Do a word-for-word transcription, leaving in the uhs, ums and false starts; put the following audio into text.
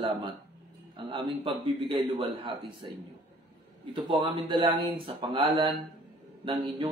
Salamat ang aming pagbibigay luwalhati sa inyo. Ito po ang aming dalangin sa pangalan ng inyong